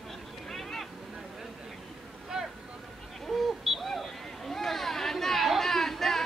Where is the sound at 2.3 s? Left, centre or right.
Centre.